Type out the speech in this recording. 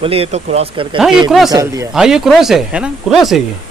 बोले ये तो क्रॉस कर हाँ ये क्रॉस है, हाँ ये क्रॉस है ना, क्रॉस है ये।